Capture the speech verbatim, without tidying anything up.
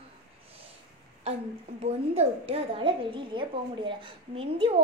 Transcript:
அந் பொந்தை விட்டு அதால் வெளியிலேயே போக முடியலை. மிந்தி.